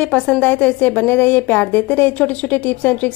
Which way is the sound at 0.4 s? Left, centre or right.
Left.